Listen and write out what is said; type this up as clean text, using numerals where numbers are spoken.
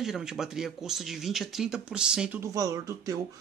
Geralmente a bateria custa de 20 a 30% do valor do teu